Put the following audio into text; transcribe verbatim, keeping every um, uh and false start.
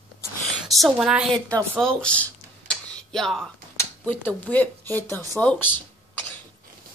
So when I hit the folks, y'all, with the whip, hit the folks.